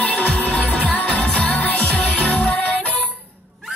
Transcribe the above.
You gotta tell me. I show you what I mean.